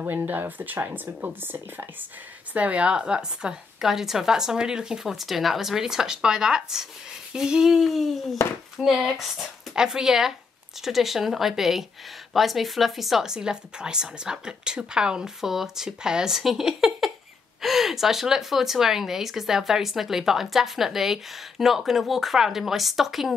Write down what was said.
Window of the train, so we pulled the silly face. So there we are, that's the guided tour of that. So I'm really looking forward to doing that. I was really touched by that. Yee. Next, every year, it's tradition, IB buys me fluffy socks. He left the price on as well, £2 for two pairs. So I shall look forward to wearing these because they are very snuggly, but I'm definitely not going to walk around in my stocking.